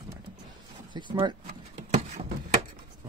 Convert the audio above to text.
Siehst mal.